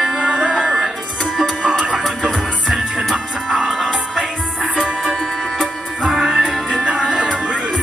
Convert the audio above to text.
Another race. I'm gonna send him up to outer space. Find another way.